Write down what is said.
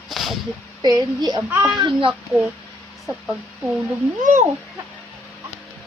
Depende ang pahinga ko sa pagtulog mo.